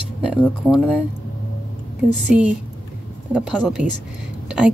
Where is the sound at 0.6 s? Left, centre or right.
Centre.